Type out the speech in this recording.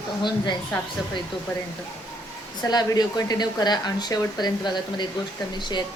होऊन जाईल साफसफाई तोपर्यंत. चला, व्हिडिओ कंटिन्यू करा आणि शेवटपर्यंत बघा. तुम्हाला एक गोष्ट मी शेअर.